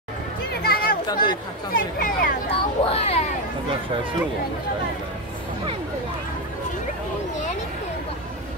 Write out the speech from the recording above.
这是刚才我说最漂亮的。那叫甩袖子，甩起来。看着了，其实年龄。